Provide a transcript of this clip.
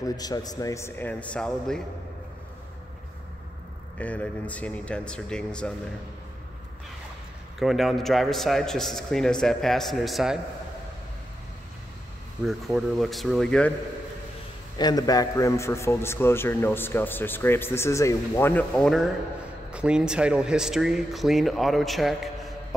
Lid shuts nice and solidly. And I didn't see any dents or dings on there. Going down the driver's side, just as clean as that passenger side. Rear quarter looks really good. And the back rim, for full disclosure, no scuffs or scrapes. This is a one owner, clean title history, clean auto check,